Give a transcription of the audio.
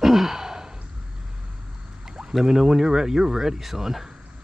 Let me know when you're ready. You're ready, son.